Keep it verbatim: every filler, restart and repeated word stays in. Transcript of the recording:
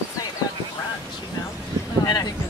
Say it having brunch, you know? And I think.